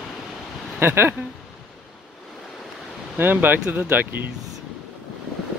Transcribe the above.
And back to the duckies.